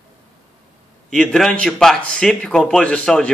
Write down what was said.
Hidrante Participe, composição de